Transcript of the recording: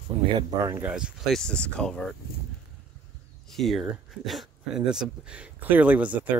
When we had barn guys replace this culvert here, and this clearly was the third.